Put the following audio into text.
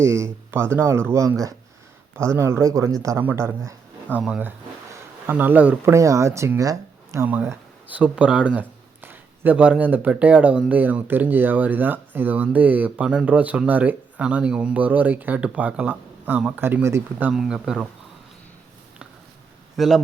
14 ரூபாங்க. 14 ரூபாய்க்கு குறைஞ்சி தரமாட்டாருங்க. ஆமாங்க. ஆனால் நல்ல விற்பனையும் ஆச்சுங்க. ஆமாங்க, சூப்பர் ஆடுங்க. இதை பாருங்கள், இந்த பெட்டையாடை வந்து நமக்கு தெரிஞ்ச வியாபாரி தான். இதை வந்து 12 ரூபா சொன்னார். ஆனால் நீங்கள் 9 ரூபா வரைக்கும் கேட்டு பார்க்கலாம். ஆமாம், கறி மதிப்பு தான் இங்கே பெறும். இதெல்லாம்.